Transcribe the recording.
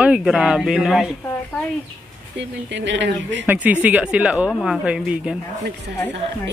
Ay, grabe no. Tatay. 79. Nagsisiga sila oh, mga kaibigan. Nagsasa.